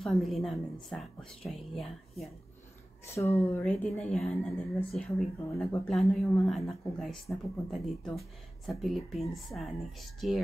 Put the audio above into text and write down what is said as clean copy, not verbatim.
Family namin sa Australia. Yan. So, ready na yan. And then we'll see how we go. Nagpaplano yung mga anak ko, guys, na pupunta dito sa Philippines next year.